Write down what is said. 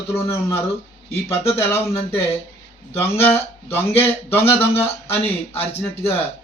ఉన్నారు. ఈ పద్ధతి ఎలా ఉందంటే దొంగ దొంగే దొంగ దొంగ అని అరిచినట్టుగా.